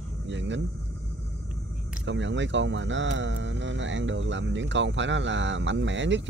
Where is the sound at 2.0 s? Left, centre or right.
Right.